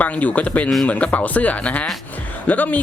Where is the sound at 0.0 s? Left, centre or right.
Left.